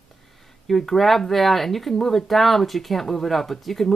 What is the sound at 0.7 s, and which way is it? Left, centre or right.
Speech, centre.